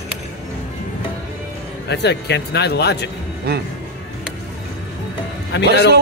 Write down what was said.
That's it. Can't deny the logic. I mean, Let us know.